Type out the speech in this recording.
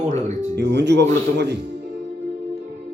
몰라 그랬지. 이거 은주가 불렀던 거지?